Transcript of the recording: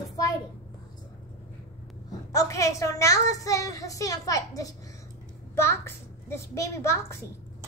Fighting. Okay, so now let's see him fight this baby Boxy.